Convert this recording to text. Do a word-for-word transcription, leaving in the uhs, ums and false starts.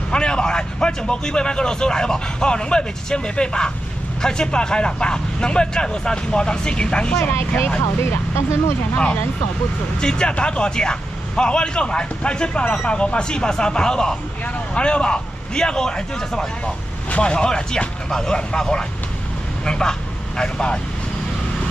按呢好无来？反正无几尾，莫阁啰嗦来好无？吼，两尾卖一千，卖八百，开七百，开六百，两尾盖无三斤外重，四斤重以上。未来可以考虑啦，但是目前他们人手不足。真正打大只，吼，我跟你讲来，开七百、六百、五百、四百、三百，好无？按呢好无？你遐五来，这食三百无？买好来，姐啊，两百落来，两百块来，两百，来两百。